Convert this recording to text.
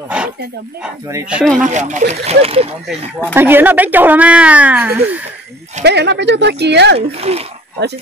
Tag kis noj peb caug los mas. Peb yuav noj peb caug tag kis.